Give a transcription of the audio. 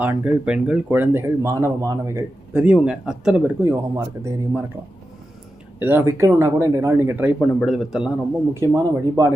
ஆண்கள், பெண்கள், குழந்தைகள், மாணவ மாணவிகள், பெரியவங்க அத்தனை பேருக்கும் யோகமாக இருக்குது, தைரியமாக இருக்கலாம். ஏதாவது விற்கணுன்னா கூட இன்றைய நாள் நீங்கள் ட்ரை பண்ணும் பொழுது விற்றலாம். ரொம்ப முக்கியமான வழிபாடு.